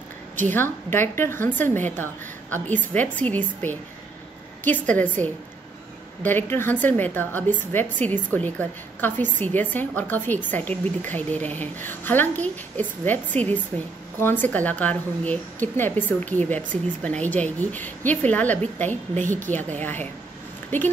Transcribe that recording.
जी हाँ, डायरेक्टर हंसल मेहता अब इस वेब सीरीज़ पे किस तरह से डायरेक्टर हंसल मेहता अब इस वेब सीरीज़ को लेकर काफ़ी सीरियस हैं और काफ़ी एक्साइटेड भी दिखाई दे रहे हैं। हालांकि इस वेब सीरीज़ में कौन से कलाकार होंगे, कितने एपिसोड की ये वेब सीरीज़ बनाई जाएगी, ये फ़िलहाल अभी तय नहीं किया गया है। लेकिन।